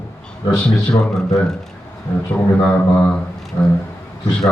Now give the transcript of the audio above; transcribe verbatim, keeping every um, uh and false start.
열심히 찍었는데 예, 조금이나마 예, 두 시간.